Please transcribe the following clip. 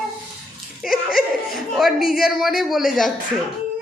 ও নিজের মনে বলে যাচ্ছে।